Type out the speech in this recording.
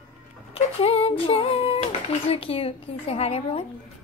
Kitchen chair. You're so cute. Can you say hi to everyone?